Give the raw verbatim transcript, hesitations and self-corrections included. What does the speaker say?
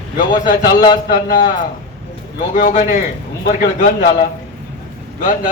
व्यवसाय चालला असताना योगयोगाने उंबरखेड गण झाला. गण.